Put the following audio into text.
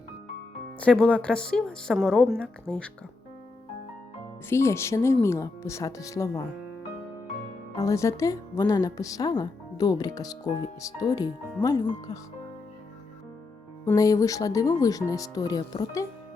Це була красива саморобна книжка. Софія ще не вміла писати слова, але зате вона написала добрі казкові історії в малюнках. У неї вийшла дивовижна історія про те,